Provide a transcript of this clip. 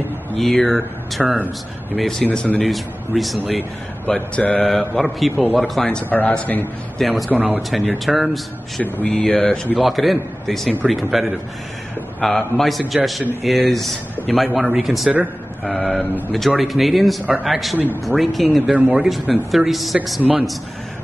10-year terms. You may have seen this in the news recently, but a lot of people, a lot of clients are asking, Dan, what's going on with 10-year terms? Should we lock it in? They seem pretty competitive. My suggestion is you might want to reconsider. Majority of Canadians are actually breaking their mortgage within 36 months.